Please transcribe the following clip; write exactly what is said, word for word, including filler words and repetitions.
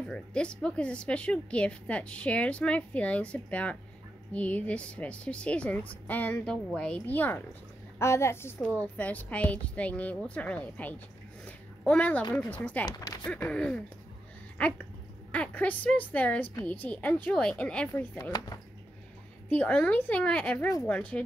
This book is a special gift that shares my feelings about you this festive seasons and the way beyond. Uh, that's just a little first page thingy. Well, it's not really a page. All my love on Christmas Day. at, at Christmas, there is beauty and joy in everything. The only thing I ever wanted